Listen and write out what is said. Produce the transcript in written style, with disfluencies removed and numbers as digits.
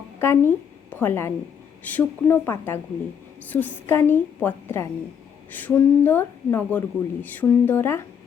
কানি ফলানি, শুকনো পাতাগুলি, শুষ্কানি পত্রানি, সুন্দর নগরগুলি, সুন্দরা।